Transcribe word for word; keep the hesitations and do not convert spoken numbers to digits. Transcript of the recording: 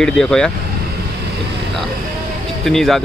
देखो यार कितनी ज़्यादा।